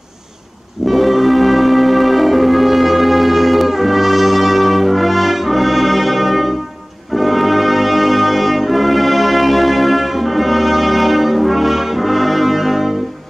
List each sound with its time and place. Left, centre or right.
0.8 s music: centre
7.2 s brass instrument: centre